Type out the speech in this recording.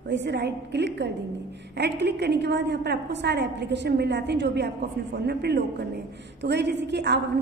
और इसे right click कर देंगे। राइट क्लिक करने के बाद यहाँ पर आपको सारे एप्लीकेशन मिल जाते हैं जो भी आपको अपने फ़ोन में अपने लॉक करने हैं। तो गाइस जैसे कि आप अपने